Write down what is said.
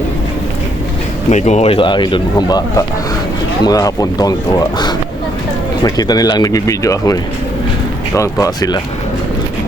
May kumaway sa akin doon mga bata. Mga Hapon, tuwang-tuwa. Nakita nilang nagbibideo ako eh. Tuwang-tuwa sila.